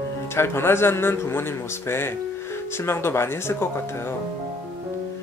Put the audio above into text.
잘 변하지 않는 부모님 모습에 실망도 많이 했을 것 같아요.